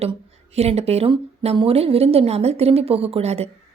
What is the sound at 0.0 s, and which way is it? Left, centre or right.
A woman's voice, right.